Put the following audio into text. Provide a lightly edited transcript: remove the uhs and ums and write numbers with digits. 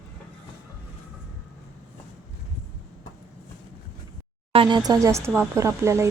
पाण्याचा जास्त वापर आपल्याला.